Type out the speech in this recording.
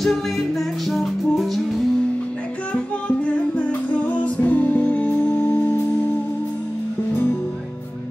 Li nek šapuću, neka vode me kroz put.